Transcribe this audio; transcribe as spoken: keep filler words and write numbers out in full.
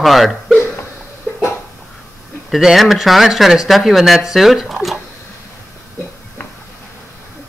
Hard. Did the animatronics try to stuff you in that suit?